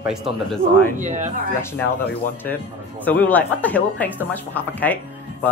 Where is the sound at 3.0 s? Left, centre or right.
Centre.